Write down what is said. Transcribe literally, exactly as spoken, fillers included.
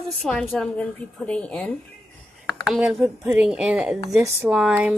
The slimes that I'm going to be putting in. I'm going to be putting in this slime.